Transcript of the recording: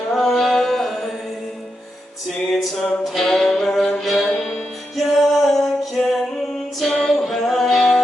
ที่เธอผ่านมานั้นยากเย็นเท่าไร